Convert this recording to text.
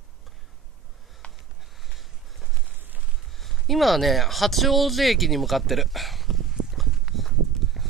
今はね、八王子駅に向かってる。